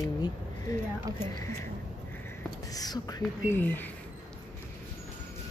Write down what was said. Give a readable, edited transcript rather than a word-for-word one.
Me. Yeah, okay. This is so creepy.